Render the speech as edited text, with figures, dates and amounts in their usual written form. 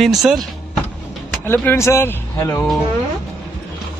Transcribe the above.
Sir, hello Praveen sir. Hello.